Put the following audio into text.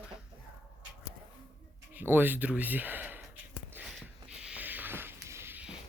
Ось, друзі.